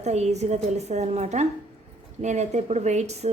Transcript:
ఈజీగా తెలుస్తుంది అనమాట. నేనైతే ఇప్పుడు వెయిట్స్.